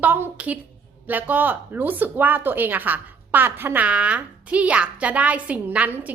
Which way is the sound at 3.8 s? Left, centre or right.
Right.